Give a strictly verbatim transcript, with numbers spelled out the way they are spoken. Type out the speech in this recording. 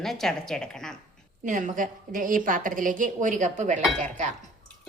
ചതച്ചെടുക്കണം. ഇനി നമുക്ക് ഇത് ഈ പാത്രത്തിലേക്ക് ഒരു കപ്പ് വെള്ളം ചേർക്കാം.